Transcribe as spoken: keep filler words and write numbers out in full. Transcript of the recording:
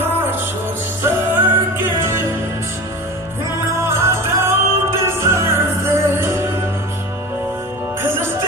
Heart short circuits. No, I don't deserve this. 'Cause I still.